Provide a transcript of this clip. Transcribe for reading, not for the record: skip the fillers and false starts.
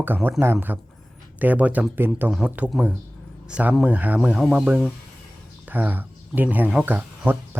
ก็หดน้ำครับ แต่บ่จำเป็นต้องหดทุกมื้อ3มื้อ5มื้อเฮามาเบิ่ง ถ้าดินแห้งเฮาก็หดไป